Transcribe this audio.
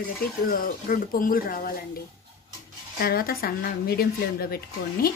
పెట్టి 2 పొంగులు రావాలండి. తర్వాత సన్న మీడియం ఫ్లేమ్లో పెట్టుకొని.